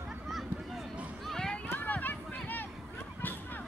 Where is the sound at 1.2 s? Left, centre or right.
Centre.